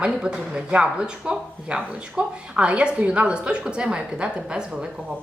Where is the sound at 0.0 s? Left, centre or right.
Centre.